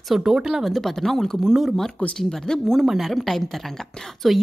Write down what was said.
So டோட்டலாக வந்து பார்த்தோம்னா உங்களுக்கு 300 மார்க் கொஸ்டின் வருது. 3 மணி நேரம் டைம் தராங்க. ஸோ